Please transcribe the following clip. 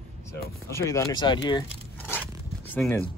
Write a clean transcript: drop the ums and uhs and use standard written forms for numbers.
So I'll show you the underside here. This thing is